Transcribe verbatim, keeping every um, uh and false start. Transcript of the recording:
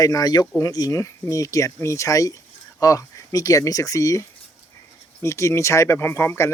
นายกอุ๋งอิ๋ง มีเกียรติมีใช้อ๋อมีเกียรติมีศักดิ์ศรี มีกินมีใช้ไปพร้อม ๆ กัน.